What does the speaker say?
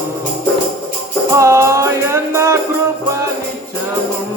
ఆయన కృప నిత్యము.